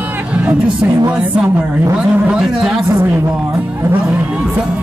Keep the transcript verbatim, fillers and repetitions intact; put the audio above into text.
I'm just saying. He was Ryan, somewhere. He was over at the Ryan, Ryan Adams Daiquiri bar.